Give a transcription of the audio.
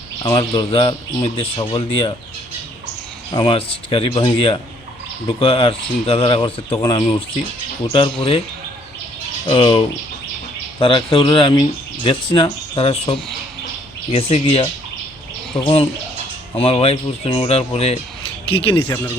আমার দরজার মধ্যে শাবল দিয়া আমার ছিটকারি ভাঙ্গিয়া ঢুকা আর চিন্তাধারা করছে। তখন আমি উঠছি। ওঠার পরে তারা কেউ আমি দেখছি না, তারা সব গেছে গিয়া। তখন আমার ওয়াইফ উঠছেন, ওঠার পরে কি কি নিছে আপনার?